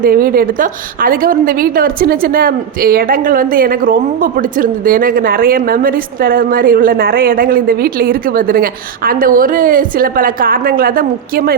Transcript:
இந்த வீடு எடுத்தோம். அதுக்கப்புறம் இந்த வீட்டில் ஒரு சின்ன சின்ன இடங்கள் வந்து எனக்கு ரொம்ப பிடிச்சிருந்தது. எனக்கு நிறைய மெமரிஸ் தர மாதிரி உள்ள நிறைய இடங்கள் இந்த வீட்டில் இருக்குது பார்த்துருங்க. அந்த ஒரு சில பல காரணங்களாக தான் முக்கியமாக.